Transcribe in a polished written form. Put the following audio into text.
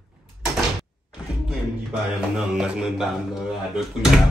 Mwen menm ki pa janm nan rans, mwen pa janm nan radòt kounya la.